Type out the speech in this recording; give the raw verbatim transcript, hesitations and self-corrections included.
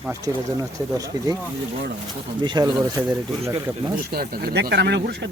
মাছটির ওজন হচ্ছে দশ কেজি। বিশাল বড় সাইজের এটি ব্লাড কাপ মাছ।